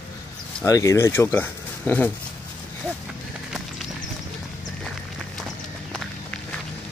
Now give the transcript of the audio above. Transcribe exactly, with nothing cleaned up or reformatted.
A ver, que ahí no se choca.